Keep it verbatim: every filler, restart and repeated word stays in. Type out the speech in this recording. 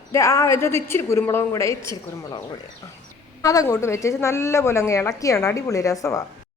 ദേ ആ ഇതിനകത്ത് ഇച്ചിരി കുരുമുളകും കൂടെ, ഇച്ചിരി കുരുമുളകും കൂടെ അതങ്ങോട്ട് വെച്ചേച്ച് നല്ലപോലെ അങ്ങ് ഇളക്കിയാണ്. അടിപൊളി രസമാണ്.